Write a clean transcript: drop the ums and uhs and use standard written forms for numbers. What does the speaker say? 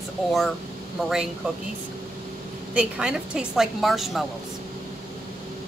Or meringue cookies. They kind of taste like marshmallows.